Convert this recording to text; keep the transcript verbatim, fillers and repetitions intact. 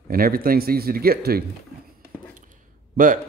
And everything's easy to get to. But